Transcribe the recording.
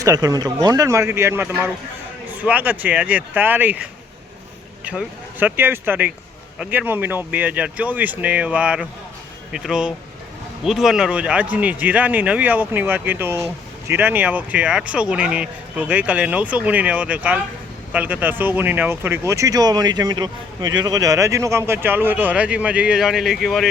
નમસ્કાર ખેડૂત મિત્રો, ગોંડલ માર્કેટ યાર્ડમાં તમારું સ્વાગત છે. આજે તારીખ 27 તારીખ 11મો મહિનો 2024ને વાર મિત્રો બુધવારના રોજ આજની જીરાની નવી આવકની વાત કરીએ તો જીરાની આવક છે 800 ગુણીની, તો ગઈકાલે 900 ગુણીની આવક, કાલ કરતાં 100 ગુણીની આવક થોડીક ઓછી જોવા મળી છે. મિત્રો, તમે જોઈ શકો છો, હરાજીનું કામકાજ ચાલુ હોય તો હરાજીમાં જઈએ, જાણી લઈએ કે વારે.